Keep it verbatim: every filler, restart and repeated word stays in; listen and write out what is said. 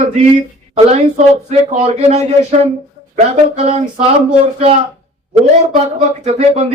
Ranjit, alliance of Sikh organisation, Behbal Kalan Insaaf Morcha, ہور وکھ وکھ جتھے بندیاں۔